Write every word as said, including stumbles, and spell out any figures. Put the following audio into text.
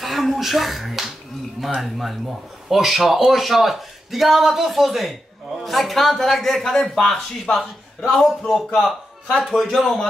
Фаҳмоша. Майли, майли, мо. Ош шава, ош шава. Дига ҳаматон созем. Хай, камтарак дер кардем, бахшиш, бахшиш. Раҳо пробка. Хай, тойҷон омад.